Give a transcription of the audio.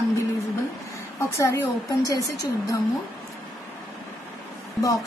Unbelievable. ఒకసారి open చేసి చూద్దాము. బాక్స్.